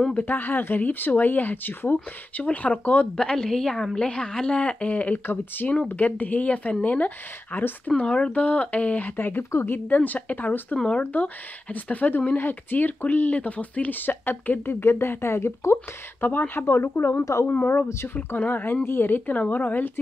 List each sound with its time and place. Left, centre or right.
0.2 s speech: left
3.2 s a woman's voice: centre
5.2 s speech: left
8.0 s speech: centre
9.1 s speech: left
9.8 s speech: left
16.2 s speech: left
17.2 s speech: left
18.0 s speech: left